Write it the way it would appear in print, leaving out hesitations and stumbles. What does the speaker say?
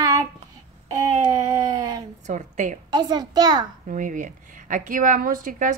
El sorteo. El sorteo. Muy bien. Aquí vamos, chicas.